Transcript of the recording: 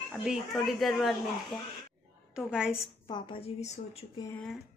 अभी थोड़ी देर बाद मिलते हैं। तो गाइस पापा जी भी सो चुके हैं।